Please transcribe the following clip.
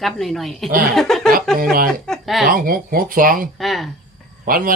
กลับหน่อย กลับหน่อยๆ 2662 ค่ะ ฝันว่า